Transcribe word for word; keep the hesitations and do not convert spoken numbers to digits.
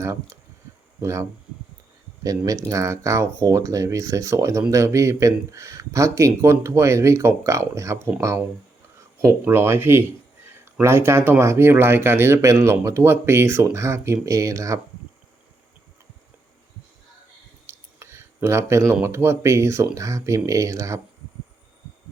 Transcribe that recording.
ครับ ดูครับ เป็นเม็ดงาเก้าโค้ดเลยพี่สวยๆน้ำเดิมพี่เป็นพระกิ่งก้นถ้วยพี่เก่าๆนะครับ ผมเอา หกร้อยพี่ รายการต่อมาพี่รายการนี้จะเป็นหลวงพ่อทวดปีศูนย์ห้าพิมพ์ A นะครับ ดูครับเป็นหลวงพ่อทวดปีศูนย์ห้าพิมพ์ A นะครับ